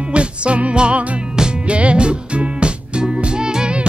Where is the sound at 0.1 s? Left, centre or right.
Right.